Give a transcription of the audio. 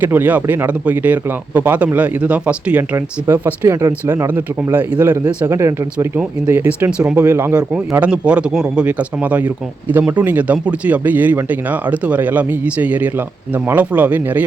Ticket வழியா அப்படியே நடந்து போய்கிட்டே இருக்கலாம். இப்போ பார்த்தோம்ல, இதுதான் ஃபர்ஸ்ட் என்ட்ரன்ஸ். இப்போ ஃபர்ஸ்ட் என்ட்ரன்ஸ்ல நடந்துட்டு இருக்கோம்ல, இதுல இருந்து செகண்ட் என்ட்ரன்ஸ் வரைக்கும் இந்த டிஸ்டன்ஸ் ரொம்பவே லாங்கா இருக்கும். நடந்து போறதுக்கும் ரொம்பவே கஷ்டமா தான் இருக்கும். இதை மட்டும் நீங்க தம் பிடிச்சி அப்படியே ஏறி வந்துட்டீங்கன்னா அடுத்து வர எல்லாமே ஈஸியாக ஏறிடலாம். இந்த மலை ஃபுல்லாவே நிறைய